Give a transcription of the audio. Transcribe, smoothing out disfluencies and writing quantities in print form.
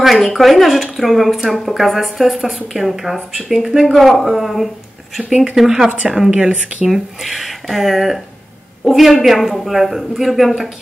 Kochani, kolejna rzecz, którą Wam chciałam pokazać, to jest ta sukienka z przepięknego, w przepięknym hafcie angielskim. Uwielbiam w ogóle, uwielbiam taki